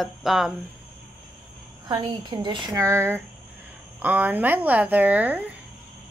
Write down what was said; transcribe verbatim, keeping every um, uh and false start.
Um, honey conditioner on my leather.